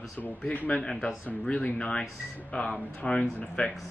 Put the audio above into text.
Pigment and does some really nice tones and effects.